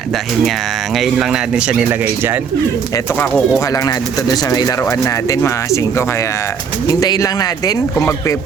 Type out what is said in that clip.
Dahil nga ngayon lang natin siya nilagay dyan. Eto, kakukuha lang natin to dun sa may laruan natin, mga singko. Kaya hintayin lang natin kung magpe